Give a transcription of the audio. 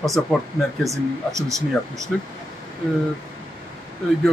Pasaport merkezinin açılışını yapmıştık.